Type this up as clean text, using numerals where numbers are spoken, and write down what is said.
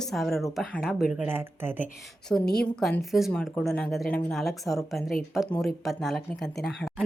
ಸಾವಿರ ರೂಪಾಯಿ ಹಣ ಬಿಡುಗಡೆ ಆಗ್ತಾ ಇದೆ. ಸೊ ನೀವು ಕನ್ಫ್ಯೂಸ್ ಮಾಡಿಕೊಂಡು ನಂಗಾದರೆ ನಮಗೆ 4,000 ರೂಪಾಯಿ ಅಂದರೆ 23, 24ನೇ ಕಂತಿನ ಹಣ.